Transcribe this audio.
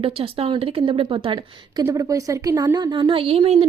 వచ్చేస్తూ ఉంటుంది, కింద పడిపోతాడు. కింద పడిపోయేసరికి నాన్న నాన్న ఏమైంది?